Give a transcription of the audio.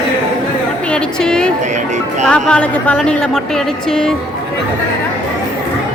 மொட்டை அடிச்சு பாப்பாளுக்கு பழனியில் மொட்டை அடிச்சு.